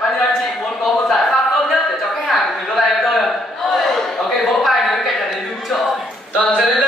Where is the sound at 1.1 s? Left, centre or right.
Centre.